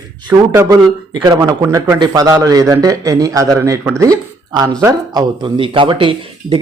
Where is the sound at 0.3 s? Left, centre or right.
Centre.